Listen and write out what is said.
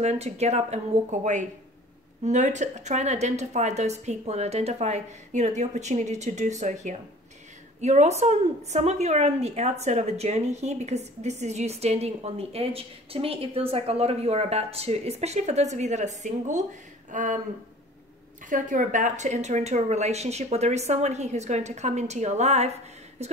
Learn to get up and walk away. Try and identify those people and identify, you know, the opportunity to do so here. You're also, some of you are on the outset of a journey here, because this is you standing on the edge. To me, it feels like a lot of you are about to, especially for those of you that are single, I feel like you're about to enter into a relationship, or there is someone here who's going to come into your life who's